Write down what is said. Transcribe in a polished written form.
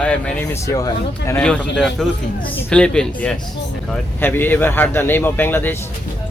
Hi, my name is Johan, and I'm from the Philippines. Philippines. Yes. Have you ever heard the name of Bangladesh?